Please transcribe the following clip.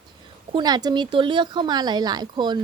คุณอาจจะมีตัวเลือกเข้ามาหลายๆคน